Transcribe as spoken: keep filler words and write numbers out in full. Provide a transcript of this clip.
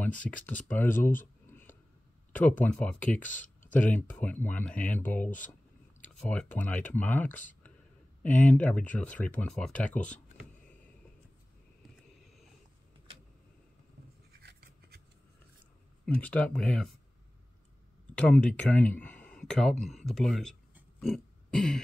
Point six disposals, twelve point five kicks, thirteen point one handballs, five point eight marks, and average of three point five tackles. Next up we have Tom De Koning, Carlton, the Blues.